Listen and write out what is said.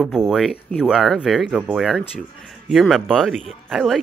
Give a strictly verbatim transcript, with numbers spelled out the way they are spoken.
Boy, you are a very good boy, aren't you? You're my buddy. I like